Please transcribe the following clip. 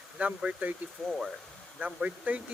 Number 34, number 30.